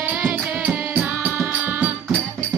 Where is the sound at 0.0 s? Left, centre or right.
Right.